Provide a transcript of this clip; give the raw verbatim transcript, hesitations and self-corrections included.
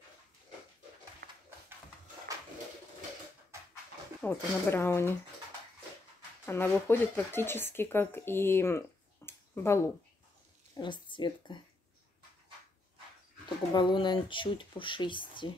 Вот она, Брауни. Она выходит практически как и Балу. Расцветка. Только Балу, наверное, чуть пушистее.